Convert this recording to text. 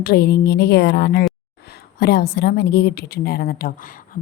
ട്രെയിനിങ്ങിന് കയറാനുള്ള ഒരവസരം എനിക്ക് കിട്ടിയിട്ടുണ്ടായിരുന്നു കേട്ടോ.